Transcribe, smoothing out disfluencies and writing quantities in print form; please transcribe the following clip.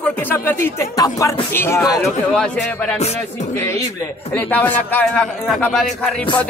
Porque ya perdiste, estás partido. Ah, lo que vos hacés para mí no es increíble. Él estaba en la capa de Harry Potter.